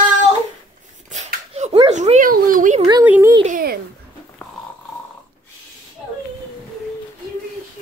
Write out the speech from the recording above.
Where's Riolu? We really need him.